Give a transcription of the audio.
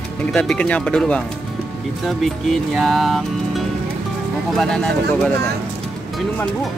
Ini kita bikinnya apa dulu, Bang? Kita bikin yang Coco Banana. Coco Banana. Minuman, Bu.